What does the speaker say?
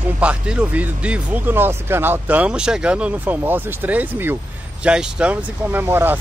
Compartilha o vídeo, divulga o nosso canal. Estamos chegando no famosos 3 mil. Já estamos em comemoração.